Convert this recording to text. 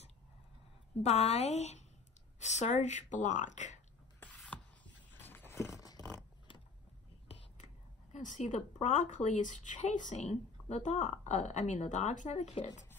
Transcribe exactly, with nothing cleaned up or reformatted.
By Serge Bloch. You can see the broccoli is chasing the dog. Uh, I mean the dogs and the kids.